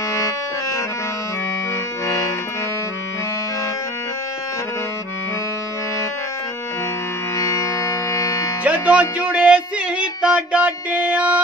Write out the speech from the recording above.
जदों जुड़े सी तां डाडियां।